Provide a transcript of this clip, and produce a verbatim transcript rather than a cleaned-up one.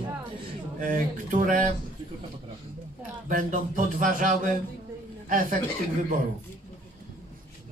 Które będą podważały efekt tych wyborów.